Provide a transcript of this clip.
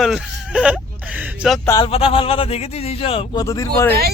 সব তাল পাতা ফাল পাতা দেখেছিস এইসব কতদিন পরে?